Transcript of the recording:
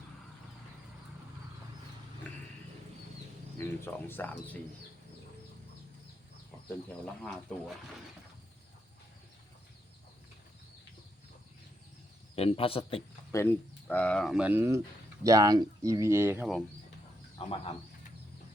หนึ่งสองสามสี่ เป็นแถวละห้าตัว เป็นพลาสติกเป็น เหมือนยาง EVA ครับผม เอามาทำ